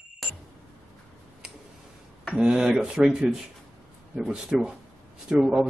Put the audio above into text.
Yeah, I got shrinkage. It was still.